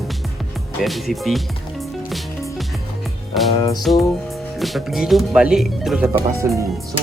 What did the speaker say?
PSCP. So lepas pergi tu balik terus dapat parcel ni. So.